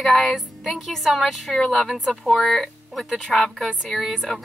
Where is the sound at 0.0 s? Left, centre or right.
Centre.